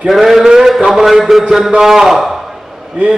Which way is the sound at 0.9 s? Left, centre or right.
Centre.